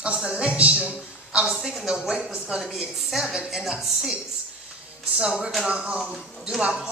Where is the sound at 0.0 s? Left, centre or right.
Centre.